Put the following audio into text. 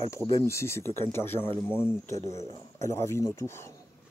Le problème ici, c'est que quand l'argent elle monte, elle ravine tout.